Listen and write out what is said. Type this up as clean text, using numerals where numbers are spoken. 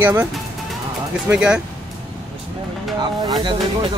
क्या मैं इसमें क्या है? आप आगे देखो।